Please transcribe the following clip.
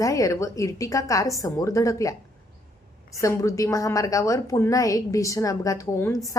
Dzire व Ertiga car समोर धडकल्या. समृद्धी महामार्गावर पुन्हा एक भीषण अपघात होऊन.